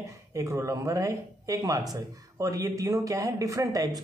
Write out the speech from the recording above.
एक roll number है, एक मार्क्स है, और ये तीनों क्या है, डिफरेंट टाइप्स।